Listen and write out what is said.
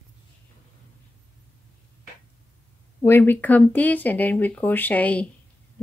When we come this and then we crochet.